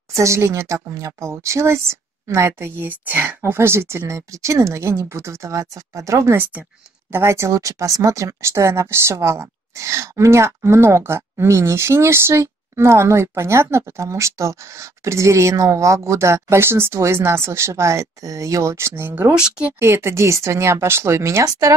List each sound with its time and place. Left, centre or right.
0.1 s speech: right
19.3 s speech: centre
19.8 s speech: right